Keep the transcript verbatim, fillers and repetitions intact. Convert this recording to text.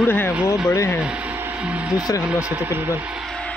हैं वो बड़े हैं दूसरे हलों से तकरीबन।